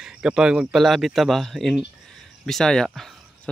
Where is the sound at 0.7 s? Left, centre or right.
Centre.